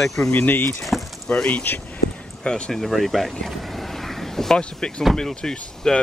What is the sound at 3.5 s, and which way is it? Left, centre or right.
Vehicle, centre.